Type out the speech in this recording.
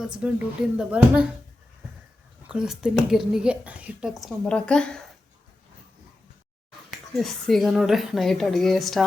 Husband ಡ್ಯೂಟಿಯಿಂದ ಬರೋಣ, ಕಳಿಸ್ತೀನಿ ಗಿರ್ನಿಗೆ ಹಿಟ್ಟು ಹಾಕ್ಸ್ಕೊಂಬರಕ್ಕೆ. ಎಸ್, ಈಗ ನೋಡ್ರಿ ನೈಟ್ ಅಡುಗೆ ಸ್ಟಾರ್ಟ್.